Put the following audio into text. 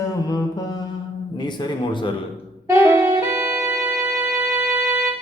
నీ సరి 3 సార్లు.